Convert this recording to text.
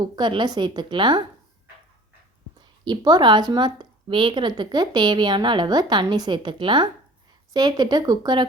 குக்கரில் சேர்த்துக்கலாம். இப்போது ராஜ்மா வேகிறதுக்கு தேவையான அளவு தண்ணி சேர்த்துக்கலாம். சேர்த்துட்டு குக்கரை